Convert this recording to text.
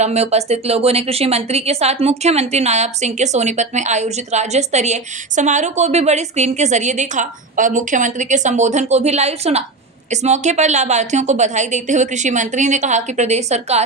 में उपस्थित लोगों ने कृषि मंत्री के साथ मुख्यमंत्री नायब सिंह के सोनीपत में आयोजित राज्य स्तरीय समारोह को भी बड़ी स्क्रीन के जरिए देखा और मुख्यमंत्री के संबोधन को भी लाइव सुना। इस मौके पर लाभार्थियों को बधाई देते हुए कृषि मंत्री ने कहा कि प्रदेश सरकार।